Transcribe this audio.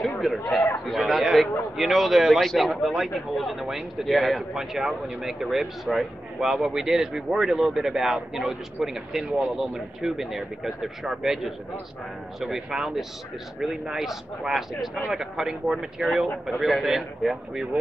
Tubular tanks. These are not big. You know the lightning holes in the wings that you have to punch out when you make the ribs? Right. Well, what we did is we worried a little bit about, you know, just putting a thin wall aluminum tube in there because they're sharp edges in these. So we found this really nice plastic. It's kind of like a cutting board material, but real thin. Yeah. We rolled